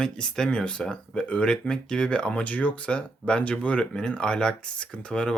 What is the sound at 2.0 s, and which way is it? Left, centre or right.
Speech, left.